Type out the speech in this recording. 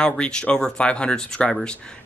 Reached over 500 subscribers.